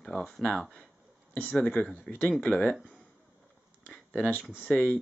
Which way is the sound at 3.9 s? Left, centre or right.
Centre.